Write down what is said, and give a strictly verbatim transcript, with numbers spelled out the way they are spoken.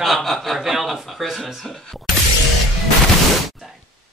They're available for Christmas.